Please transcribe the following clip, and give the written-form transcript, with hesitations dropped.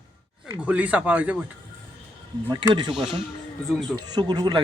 ঘলি চাফা হৈ যাব এইটো। মই কিয় দিছোঁ কোৱাচোন? জুংটো। চকু টকু লাগি।